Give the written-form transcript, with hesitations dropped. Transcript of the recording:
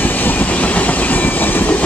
(no speech)